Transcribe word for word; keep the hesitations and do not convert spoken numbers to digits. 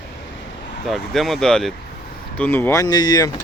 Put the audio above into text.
Так, йдемо далі. Тонування є.